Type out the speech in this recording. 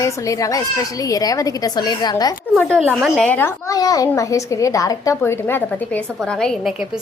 சொல்லிடுறாங்க. எஸ்பெஷலி ரேவதி கிட்ட சொல்லிடுறாங்க. அது மட்டும் இல்லாம நேரா மாயா அண்ட் மகேஷ் கிட்டே டேரக்டா போயிட்டுமே அதை பத்தி பேச போறாங்க இன்னைக்கு.